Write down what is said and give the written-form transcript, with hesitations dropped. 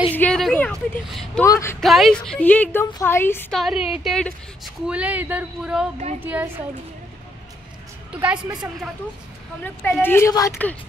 ये देखो। यहाँ पे देखो। तो गाइस ये एकदम 5 star rated school है, इधर पूरा भूतिया है सब। तो गाइस मैं समझाता हूँ, हम लोग पहले धीरे बात कर।